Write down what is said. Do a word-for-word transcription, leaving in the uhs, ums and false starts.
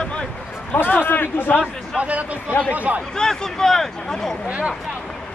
Masz czas na tych dużo? Radek. Przesuń weź!